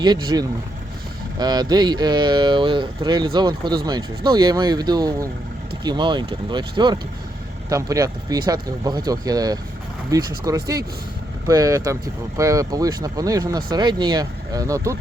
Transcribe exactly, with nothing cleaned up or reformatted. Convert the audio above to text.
Є Джинма, е, де е, реалізован ходозменшувач. Ну, я маю в виду такі маленькі, там двадцять чотири, там, понятно, в п'ятдесятках в багатьох є більше скоростей, П- там, типу, П- повишена, понижена, середня є, но тут.